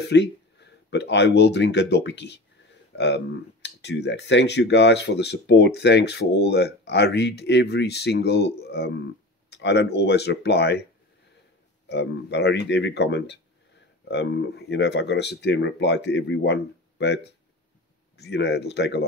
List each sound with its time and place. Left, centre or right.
0.1 s speech: left
11.9 s speech: left
18.1 s speech: left